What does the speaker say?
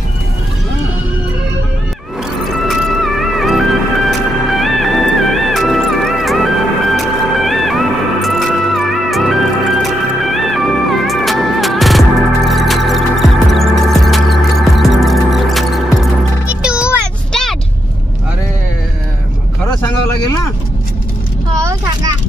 2, 1, start. अरे, खरं सांगावं लागेल ना? हो, सांगा.